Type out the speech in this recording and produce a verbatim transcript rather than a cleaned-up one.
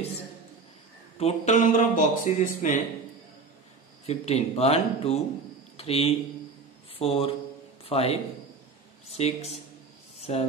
Total number of boxes इसमें fifteen, one two three four five six seven.